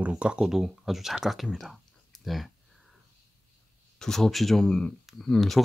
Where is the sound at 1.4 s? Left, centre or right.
Centre.